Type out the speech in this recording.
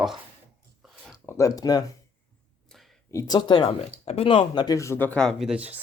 O, odepnę. I co tutaj mamy? Na pewno na pierwszy rzut oka widać.